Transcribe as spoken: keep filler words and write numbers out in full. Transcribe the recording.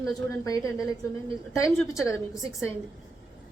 చూడండి బయట ఎండలు ఎట్లున్నాయి. టైం చూపించా కదా మీకు, సిక్స్ అయింది.